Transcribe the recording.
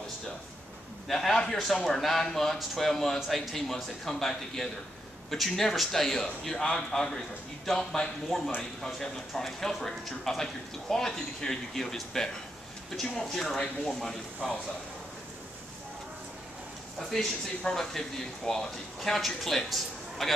This stuff. Now out here somewhere 9 months, 12 months, 18 months, they come back together. But you never stay up. I agree with you. You don't make more money because you have electronic health records. I think the quality of the care you give is better. But you won't generate more money because of it. Efficiency, productivity, and quality. Count your clicks. I got